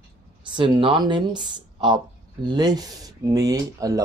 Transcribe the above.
Synonyms of leave me alone.